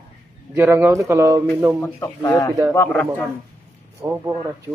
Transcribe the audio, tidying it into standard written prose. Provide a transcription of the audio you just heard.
Jerangau ini kalau minum untuk dia tidak buang racun. Oh, buang racun.